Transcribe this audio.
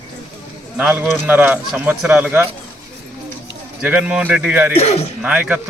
4.5 సంవత్సరాలుగా జగన్మోహన్ రెడ్డి గారి నాయకత్వం.